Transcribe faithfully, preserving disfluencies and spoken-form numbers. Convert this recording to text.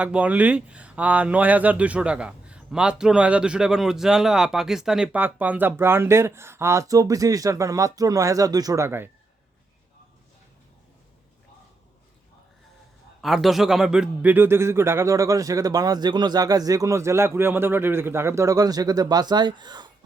রাখবো অনলি নয় হাজার দুশো টাকা, মাত্র নয় হাজার দুশো টাকা। অরিজিনাল পাকিস্তানি পাক পাঞ্জাব ব্র্যান্ডের চব্বিশ ইঞ্চি স্ট্যান্ড ফ্যান মাত্র নয় হাজার দুশো টাকায়। আর দর্শক, আমার ভিডিও দেখে যদি কেউ ঢাকাতে অর্ডার করেন, সেক্ষেত্রে বাংলাদেশ যে কোনো জায়গায়, যে কোনো জেলায় কুরিয়ার মাধ্যমে ডেলিভারি। ঢাকাতে অর্ডার করেন, সেক্ষেত্রে বাসায়।